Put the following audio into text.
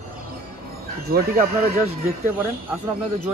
জোড়াটিকে আপনারা জাস্ট দেখতে পারেন। আসুন আপনাদের জোড়া।